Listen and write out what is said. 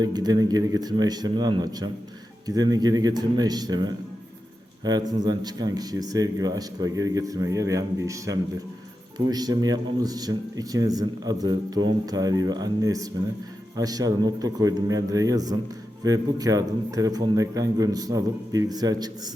Gideni geri getirme işlemini anlatacağım. Gideni geri getirme işlemi hayatınızdan çıkan kişiyi sevgi ve aşkla geri getirmeye yarayan bir işlemdir. Bu işlemi yapmamız için ikinizin adı, doğum tarihi ve anne ismini aşağıda nokta koyduğum yerlere yazın ve bu kağıdın telefonun ekran görüntüsünü alıp bilgisayar çıktısı.